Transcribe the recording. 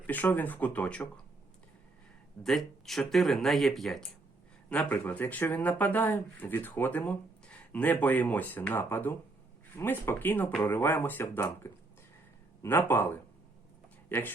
Пішов він в куточок. D4 на Е5. Наприклад, якщо він нападає, відходимо, не боїмося нападу, ми спокійно прориваємося в дамки. Напали. Якщо